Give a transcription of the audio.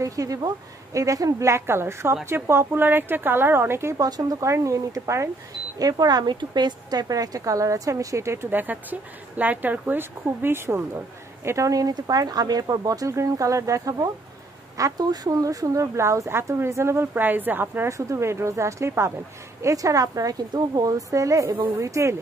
দেখিয়ে দিব। এই দেখেন ব্ল্যাক কালার, সবচেয়ে পপুলার একটা কালার, অনেকেই পছন্দ করেন, নিয়ে নিতে পারেন। এরপর আমি একটু পেস্ট টাইপের একটা কালার আছে, আমি সেটা একটু দেখাচ্ছি। লাইট টার্কোয়েজ, খুবই সুন্দর, এটাও নিয়ে নিতে পারেন। আমি এরপর bottle green colour দেখাবো। এত সুন্দর সুন্দর ব্লাউজ এত রিজনেবল প্রাইসে আপনারা শুধু রেড রোজে আসলেই পাবেন। এছাড়া আপনারা কিন্তু হোলসেলে এবং রিটেলে।